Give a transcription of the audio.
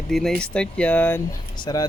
Di na start yan. Sarado.